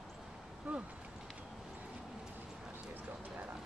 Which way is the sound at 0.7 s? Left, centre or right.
Right.